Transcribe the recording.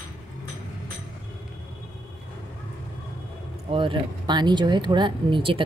और पानी जो है थोड़ा नीचे तक।